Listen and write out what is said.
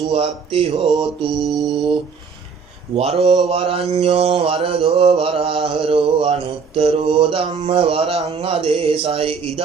Suvatthi hotu. Varo varañño varado varāharo anuttaro dhammavaraṃ adesayi.